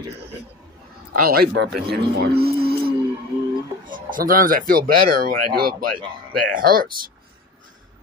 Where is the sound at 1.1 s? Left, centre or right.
Right.